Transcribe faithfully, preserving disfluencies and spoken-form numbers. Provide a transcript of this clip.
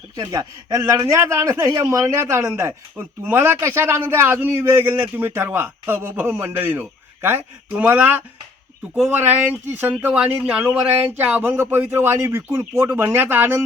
लक्षात घ्या, या लढण्यात आनंद आहे, या मरण्यात आनंद आहे, पण तुम्हाला कशात आनंद आहे अजूनही वेळ गेला नाही, तुम्ही ठरवा. हो बाबा मंडळीनो, काय तुम्हाला तुकोबारायांची संतवाणी, ज्ञानोबारायांची अभंग पवित्र वाणी विकून पोट भरण्यात आनंद.